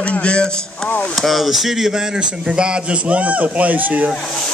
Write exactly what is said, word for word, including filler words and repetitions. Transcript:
This. Uh, the city of Anderson provides this wonderful place here.